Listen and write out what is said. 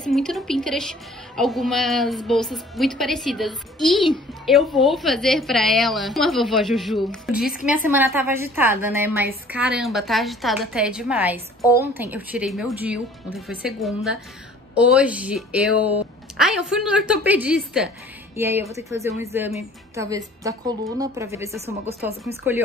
Muito no Pinterest algumas bolsas muito parecidas. E eu vou fazer pra ela uma vovó Juju. Eu disse que minha semana tava agitada, né? Mas caramba, tá agitada até demais. Ontem eu tirei meu DIU, ontem foi segunda. Hoje eu... Ai, eu fui no ortopedista. E aí eu vou ter que fazer um exame, talvez da coluna, pra ver se eu sou uma gostosa com escoliose.